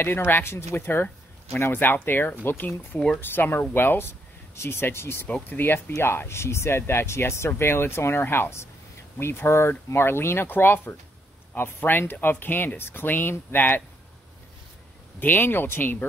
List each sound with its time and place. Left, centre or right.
0.0 s speech: left
5.9 s speech: left
15.1 s speech: left